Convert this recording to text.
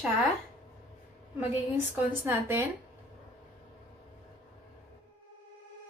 Siya, magiging scones natin.